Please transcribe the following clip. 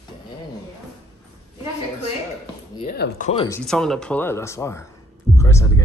Dang. You got here quick? Yeah, of course. You told me to pull up, that's why. Of course I had to get.